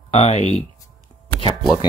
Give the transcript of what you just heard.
I kept looking.